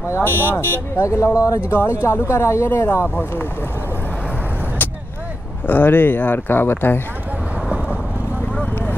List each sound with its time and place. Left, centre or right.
0.2 s speech: left
1.0 s speech: left
1.7 s speech: left
5.7 s speech: left